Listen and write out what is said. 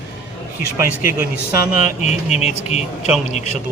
Hiszpańskiego Nissana i niemiecki ciągnik siodłowy.